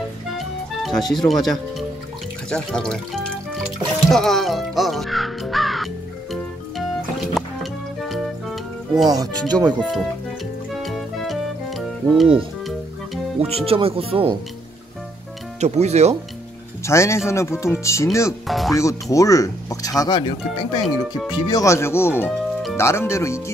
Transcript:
자, 씻으러 가자. 가자, 악어야. 와, 진짜 많이 컸어. 오, 진짜 많이 컸어. 저 보이세요? 자연에서는 보통 진흙 그리고 돌, 막 자갈 이렇게 뺑뺑 이렇게 비벼가지고 나름대로 이끼.